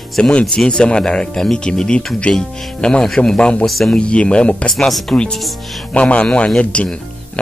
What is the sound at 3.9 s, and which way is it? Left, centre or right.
Speech, left.